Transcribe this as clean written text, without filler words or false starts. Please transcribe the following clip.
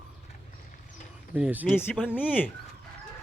มี มี 10 พันมี